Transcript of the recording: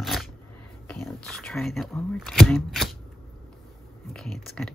Okay, let's try that one more time. Okay, it's got to